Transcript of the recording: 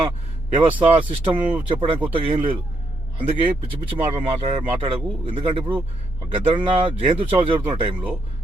వ్యవస్థ సిస్టమ్ చెప్పడానికి కొత్తగా ఏం లేదు. అందుకే పిచ్చి పిచ్చి మాట్లాడకు. ఎందుకంటే ఇప్పుడు గద్దరన్న జయంత్యుత్సవాలు జరుగుతున్న టైంలో